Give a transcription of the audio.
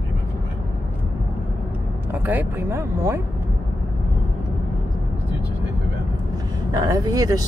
Prima voor mij. Oké, prima. Mooi. Stuurtjes even wennen. Nou, dan hebben we hier dus.